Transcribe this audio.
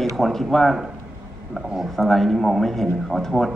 มีคนคิดว่า โอ้โหสไลด์นี้มองไม่เห็นขอโทษ